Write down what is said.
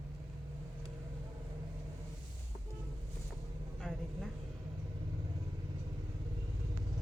આ રીતના.